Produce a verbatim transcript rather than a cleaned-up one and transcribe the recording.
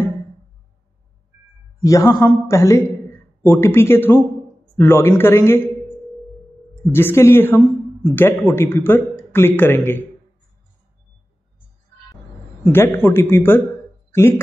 यहाँ हम पहले O T P के थ्रू लॉगिन करेंगे, जिसके लिए हम gate O T P पर क्लिक करेंगे। Gate O T P पर क्लिक।